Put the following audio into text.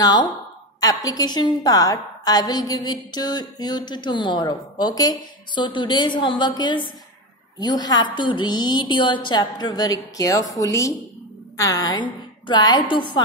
Now, application part, I will give it to you to tomorrow. Okay, so today's homework is you have to read your chapter very carefully and try to